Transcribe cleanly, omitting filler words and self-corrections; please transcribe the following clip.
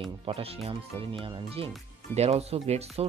Potassium, selenium and zinc. They are also great source.